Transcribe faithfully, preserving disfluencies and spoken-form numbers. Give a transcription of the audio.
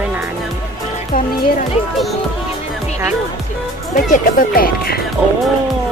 ด้วยนะอันนี้ ตอนนี้เราอยู่ตรง ค่ะ เบอร์เจ็ดกับเบอร์แปดค่ะ โอ้